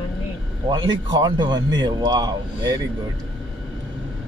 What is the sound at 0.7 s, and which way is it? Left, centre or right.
Speech, centre.